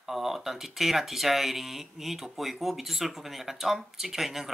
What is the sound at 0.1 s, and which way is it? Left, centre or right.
Speech, centre.